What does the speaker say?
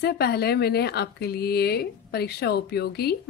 इससे पहले मैंने आपके लिए परीक्षा उपयोगी।